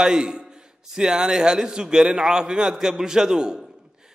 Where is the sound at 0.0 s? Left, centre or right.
Centre.